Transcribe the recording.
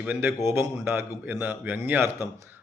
ശിവന്റെ കോപം ഉണ്ടാകും എന്ന വ്യംഗ്യാർത്ഥം.